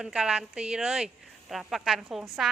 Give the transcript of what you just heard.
การันตีเลย รับประกันโครงสร้าง